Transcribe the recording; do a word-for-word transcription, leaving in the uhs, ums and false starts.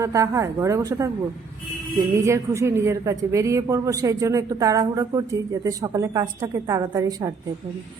তা হয়, ঘরে বসে থাকবো? যে নিজের খুশি নিজের কাছে বেরিয়ে পড়বো, সেই জন্য একটু তাড়াহুড়ো করছি যাতে সকালে কাজটাকে তাড়াতাড়ি সারতে পারি।